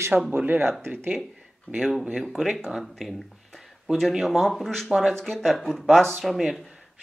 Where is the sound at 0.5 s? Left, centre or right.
Right.